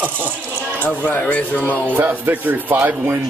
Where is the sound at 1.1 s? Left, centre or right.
Left.